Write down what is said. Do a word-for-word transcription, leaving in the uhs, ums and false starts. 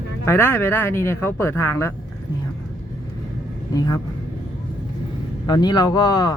ไปได้ไปได้นี่เนี่ยเขาเปิดทางแล้วนี่ครับ นี่ครับ ตอนนี้เราก็